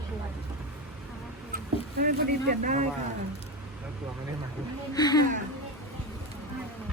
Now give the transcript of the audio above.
ได้พอดีเปลี่ยนได้ค่ะ แล้วตัวไม่ได้มา ค่ะ